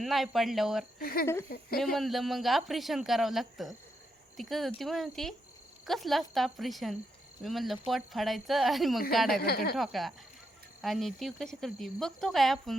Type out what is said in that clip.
नाही पडल्यावर. मी म्हणलं मग ऑपरेशन करावं लागतं. ती म्हणते कसलं असतं ऑपरेशन? मी म्हणलं पोट फाडायचं आणि मग काढायचं तो ठोकळा. आणि ती कशी करते, बघतो काय आपण.